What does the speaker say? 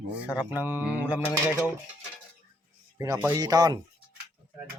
Sarap ng ulam namin, guys, oh. Pinapaitan.